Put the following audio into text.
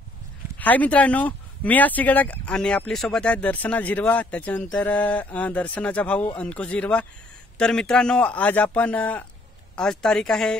हाय मित्रांनो, मी आज गडाख आणि आपल्यासोबत आहे दर्शना झिरवा, त्याच्यानंतर दर्शनाचा भाऊ अंकुश झिरवा. तर मित्रांनो, आज तारीख आहे.